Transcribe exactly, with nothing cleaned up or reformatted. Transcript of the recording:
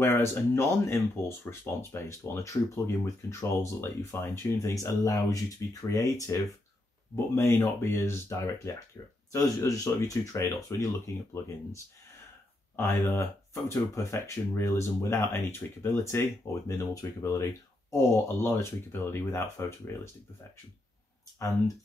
Whereas a non-impulse response based one, a true plugin with controls that let you fine tune things, allows you to be creative, but may not be as directly accurate. So those, those are sort of your two trade-offs when you're looking at plugins. Either photo perfection realism without any tweakability or with minimal tweakability, or a lot of tweakability without photorealistic perfection. And